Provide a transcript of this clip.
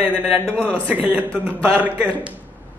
ചെയ്തിട്ട് 2-3 ദിവസം കഴിയെത്തുന്നു ബർഗർ.